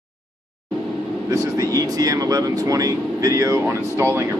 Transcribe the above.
This is the ETM 1120 video on installing a